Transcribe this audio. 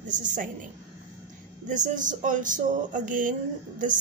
This is signing. This is also again the